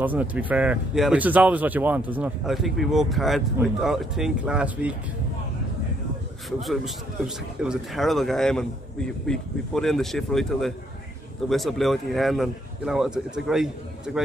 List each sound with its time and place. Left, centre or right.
0.0 s speech: centre
6.6 s speech: centre